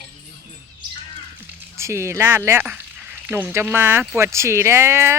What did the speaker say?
ฉี่ราดแล้ว หนุ่มจะมาปวดฉี่แล้